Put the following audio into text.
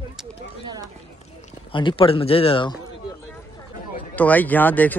Aunty पड़ मजे दे रहा हूँ। तो भाई यहाँ देख।